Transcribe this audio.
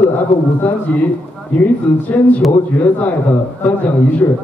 F53级女子铅球决赛的颁奖仪式。